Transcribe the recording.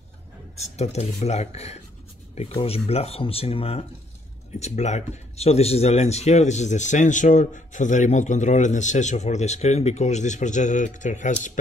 It's totally black because black home cinema, it's black. So this is the lens here, this is the sensor for the remote control and the sensor for the screen, because this projector has